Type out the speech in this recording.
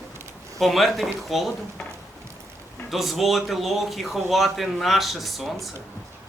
Померти від холоду? Дозволити лохі ховати наше сонце?